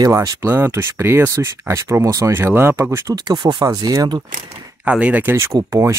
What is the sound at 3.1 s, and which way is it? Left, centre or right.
Speech, right.